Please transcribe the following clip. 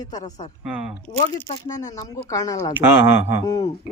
ಈ ತರ ಸರ್. ಹೋಗಿದ ತಕ್ಷಣ ನಮಗೂ ಕಾಣಲ್ಲ ಅದು. ಹಾ ಹಾ ಹಾ.